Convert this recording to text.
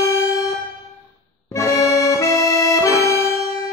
(no speech)